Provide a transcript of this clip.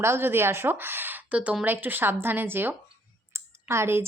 যদি আসো তো তোমরা একটু সাবধানে যেও। আর এই।